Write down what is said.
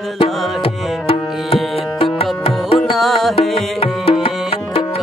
لاهي، ائين ته ڪبو ناهي، ائين ته.